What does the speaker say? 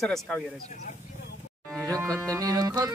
સરસ કાવ્ય રચ્યું છે. નિરખત નિરખત.